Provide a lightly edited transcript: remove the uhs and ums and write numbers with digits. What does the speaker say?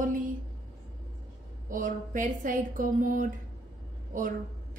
Or bedside commode or.